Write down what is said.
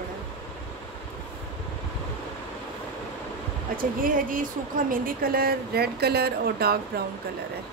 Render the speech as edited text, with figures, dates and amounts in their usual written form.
अच्छा, ये है जी सूखा मेहंदी colour, red colour और dark brown colour है।